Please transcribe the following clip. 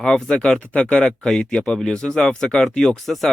Hafıza kartı takarak kayıt yapabiliyorsunuz. Hafıza kartı yoksa